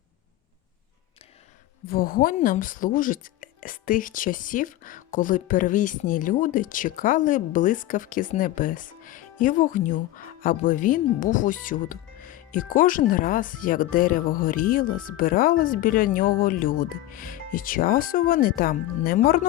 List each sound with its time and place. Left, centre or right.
1.9 s speech: left